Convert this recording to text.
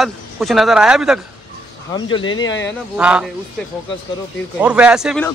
कुछ नजर आया अभी तक? हम जो लेने आए हैं ना वो पहले उस पे फोकस करो फिर। और वैसे भी ना।